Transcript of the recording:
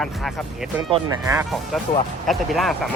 การพาขับ test เบื้องต้นนะฮะของเจ้าตัว Caterpillar